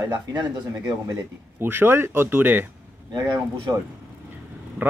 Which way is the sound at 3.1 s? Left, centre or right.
Right.